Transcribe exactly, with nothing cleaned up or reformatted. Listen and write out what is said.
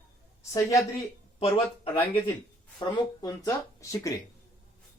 सह्याद्री पर्वत रांगेतील प्रमुख उंच शिखरे.